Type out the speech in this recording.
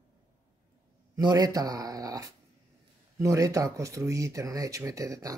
Un'oretta la costruite, non è che ci mettete tanto.